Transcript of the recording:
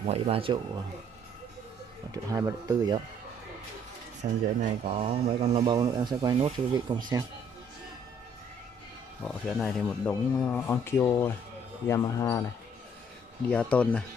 Mấy 3 triệu, 3 triệu 2, 3 triệu 4 gì đó. Xem dưới này có mấy con lô bâu nữa, em sẽ quay nốt cho quý vị cùng xem. Ở phía này thì một đống Onkyo này, Yamaha này, Diatone này.